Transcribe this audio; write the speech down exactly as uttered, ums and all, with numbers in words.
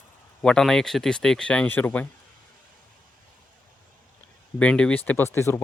वाटाणा एकशे तीस ते एकशे ऐंशी रुपये. भेंडी वीस ते पस्तीस रुपये.